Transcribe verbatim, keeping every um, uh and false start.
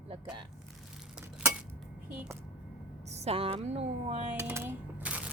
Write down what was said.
แล้วก็ พริก สามหน่วย